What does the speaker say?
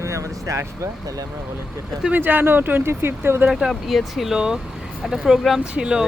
তুমি আমাদের সাথে আসবা, তাহলে আমরা ভলেন্টিয়ারটা। তুমি জানো 25th ওদের একটা ইয়ে ছিল, একটা প্রোগ্রাম ছিল।